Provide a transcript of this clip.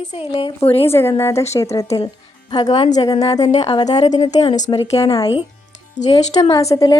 ഒഡീസയിലെ പുരി ജഗന്നാഥ ക്ഷേത്രത്തിൽ ഭഗവാൻ ജഗന്നാഥന്റെ അവതാര ദിനത്തെ അനുസ്മരിക്കാനായി ജ്യേഷ്ഠമാസത്തിലെ